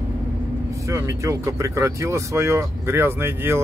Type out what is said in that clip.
Все, метелка прекратила свое грязное дело.